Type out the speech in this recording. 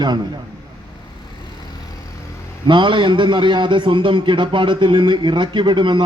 നാളെ എന്തെന്നറിയാതെ സ്വന്തം കിടപ്പാടത്തിൽ നിന്ന് ഇറക്കിവിടുമെന്ന.